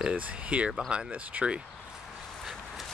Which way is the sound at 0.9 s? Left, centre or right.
Centre.